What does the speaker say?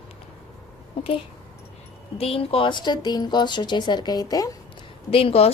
Okay, దీని cost వచ్చేసరికి అయితే దీని కాస్ట్.